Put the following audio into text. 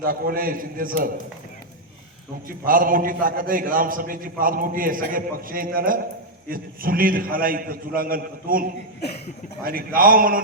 दाखवले शिंदे सर, तुमची फार मोठी ताकद आहे, ग्रामसभेची फार मोठी आहे. सगळे पक्ष येतात ना, हे चुलीत घाला इथं चुलांगण खतून आणि गाव म्हणून.